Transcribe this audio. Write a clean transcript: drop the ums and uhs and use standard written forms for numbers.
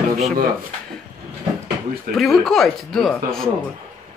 Да-да-да. Привыкайте, да. Что вы.